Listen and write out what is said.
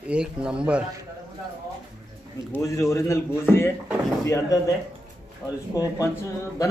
एक number. Gojri, original Gojri है, ये अंदर है और इसको पंच बना।